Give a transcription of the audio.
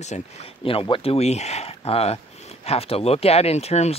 And, you know, what do we have to look at in terms